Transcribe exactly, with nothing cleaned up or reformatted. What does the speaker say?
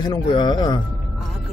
해놓은 거야. 아.